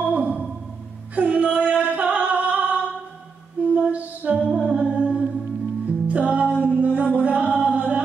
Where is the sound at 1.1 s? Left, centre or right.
Right.